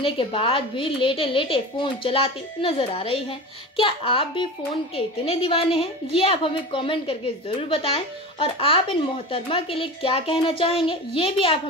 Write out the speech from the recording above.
के बाद भी लेटे लेटे फोन चलाती नजर आ रही हैं। क्या आप भी फोन के इतने दीवाने हैं? ये आप हमें कमेंट करके ज़रूर बताएं। और आप इन मोहतरमा के लिए क्या कहना चाहेंगे ये भी आप।